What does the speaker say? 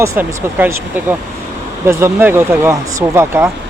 Mostem i spotkaliśmy tego bezdomnego, tego Słowaka.